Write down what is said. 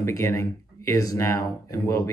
Beginning, is now, and will be.